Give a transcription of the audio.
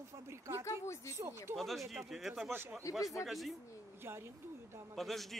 Фабрикаты. Никого здесь не Все, кто мне это будет Подождите, это ваш магазин? Я арендую, да, магазин. Подождите.